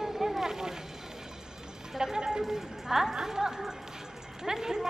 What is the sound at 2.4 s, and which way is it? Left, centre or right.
Speech, centre.